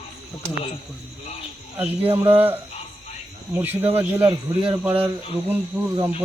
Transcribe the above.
আজকে আমরা মুর্শিদাবাদ জেলার হরিহরপাড়ার রুকুনপুর গ্রাম।